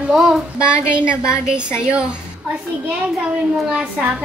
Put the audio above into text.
Mo. Bagay na bagay sa'yo. O sige, gawin mo nga sa akin.